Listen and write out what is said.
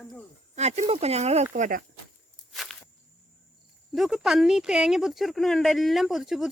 അച്ഛൻ പൊക്കോ, ഞങ്ങൾ പതുക്കെ വരാം. ഇതൊക്കെ പന്നി തേങ്ങ പൊതിച്ചെടുക്കണ കണ്ട, എല്ലാം പൊതിച്ച്.